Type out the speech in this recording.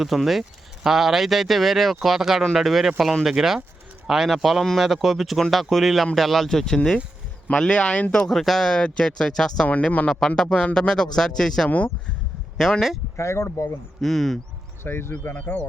జరుగుతుంది. ఆ రైతు అయితే వేరే కోతకాడు ఉన్నాడు, వేరే పొలం దగ్గర. ఆయన పొలం మీద కోపించుకుంటా కూలీలు అమ్మటి వెళ్ళాల్సి వచ్చింది. మళ్ళీ ఆయనతో ఒక రికార్డ్ చేస్తామండి. మొన్న పంట మీద ఒకసారి చేసాము. ఏమండి? కాయ కూడా బాగుంది. సైజు కనుక.